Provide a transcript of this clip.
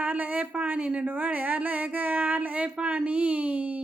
आलंय पाणी न डोळ्याला ग आलंय पाणी.